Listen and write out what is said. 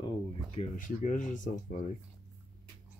Oh my gosh, you guys are so funny.